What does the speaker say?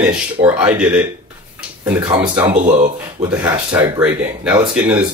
Finished or I did it in the comments down below with the hashtag BraeGang. Now let's get into this